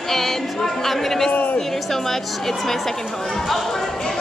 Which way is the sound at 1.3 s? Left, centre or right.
Left.